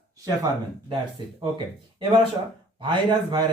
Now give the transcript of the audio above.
Shefarman, that's it. Okay, এবার আসো virus.